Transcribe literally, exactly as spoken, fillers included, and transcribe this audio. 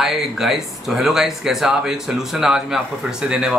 Hi guys, तो hello guys, कैसे आप? एक सोल्यूशन आज मैं आपको फिर से देने वाला।